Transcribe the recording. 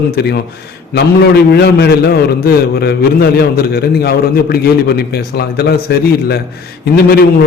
தெரியும். நம்மளுடைய விழா மேடையில் அவர் வந்து ஒரு விருந்தாளியாக வந்திருக்காரு. நீங்கள் அவர் வந்து எப்படி கேலி பண்ணி பேசலாம்? இதெல்லாம் சரியில்லை. இந்த மாதிரி உங்களோட.